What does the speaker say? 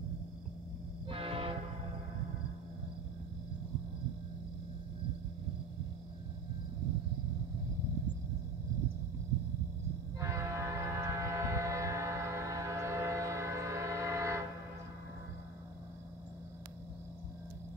(no speech)